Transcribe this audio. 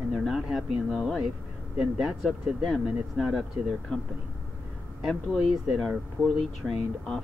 And they're not happy in their life, then that's up to them and it's not up to their company. Employees that are poorly trained often